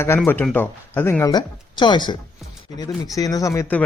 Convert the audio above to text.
ആക്കാനും പറ്റും കേട്ടോ. അത് നിങ്ങളുടെ ചോയ്സ്. പിന്നെ ഇത് മിക്സ് ചെയ്യുന്ന സമയത്ത്.